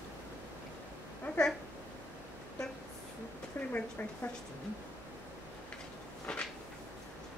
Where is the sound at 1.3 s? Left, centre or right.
Centre.